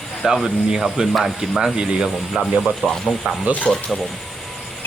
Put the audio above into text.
แต่เป็นนี่ครับเพื่อนบ้านกินบ้างทีดีครับผมลำเนียวบะตองต้องตำรสสดครับผม